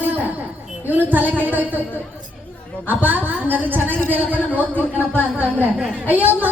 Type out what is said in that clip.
ಇವನು ತಲೆ ಕೆಟ್ಟೋಯ್ತು. ಅಪ್ಪ, ಹಂಗಾದ್ರೆ ಚೆನ್ನಾಗಿದೆಯಲ್ಲಪ್ಪ, ನಾನು ಹೋಗ್ತೀನಿ ಕಣಪ್ಪ ಅಂತಂದ್ರೆ, ಅಯ್ಯೋ.